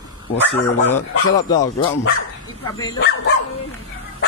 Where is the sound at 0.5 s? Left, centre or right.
Centre.